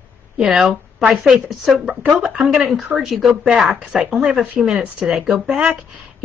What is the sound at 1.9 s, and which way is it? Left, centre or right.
Speech, right.